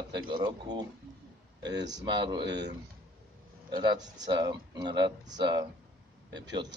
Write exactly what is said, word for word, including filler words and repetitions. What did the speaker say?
Tego roku zmarł radca, radca Piotr.